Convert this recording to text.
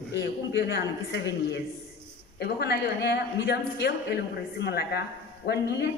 Ee, gompieno yaanong ke 7 years. E be go na le yone medium scale e leng gore e simolola ka 1 million.